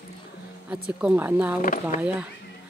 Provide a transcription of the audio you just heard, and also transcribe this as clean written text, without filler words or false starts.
A chi kawngah nau a pai a.